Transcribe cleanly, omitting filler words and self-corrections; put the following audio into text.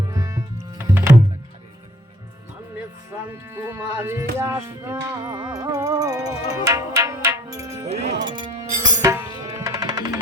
তোমারই আশা।